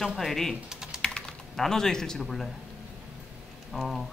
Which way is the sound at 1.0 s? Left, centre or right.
Centre.